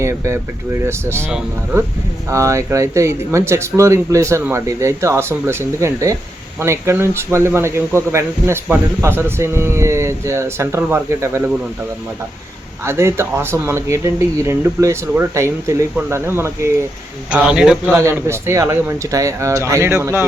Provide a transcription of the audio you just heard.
పెట్టి వీడియోస్ చేస్తూ ఉన్నారు. ఇక్కడైతే ఇది మంచి ఎక్స్ప్లోరింగ్ ప్లేస్ అనమాట. ఇది అయితే ఆసమ్ ప్లేస్. ఎందుకంటే మనం ఇక్కడ నుంచి మళ్ళీ మనకి ఇంకొక వెంటనే స్పాట్ అంటే పసరసేని central market available ఉంటుంది అనమాట. అదైతే ఆసమ్. మనకి ఏంటంటే ఈ రెండు ప్లేసులు కూడా టైం తెలియకుండానే మనకి లాగా అనిపిస్తాయి. అలాగే మంచి టైం మనకి.